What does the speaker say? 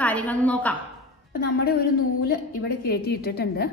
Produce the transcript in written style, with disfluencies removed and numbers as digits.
കാര്യങ്ങളൊന്ന് നോക്കാം. അപ്പൊ നമ്മുടെ ഒരു നൂല് ഇവിടെ കയറ്റിയിട്ടിട്ടുണ്ട്.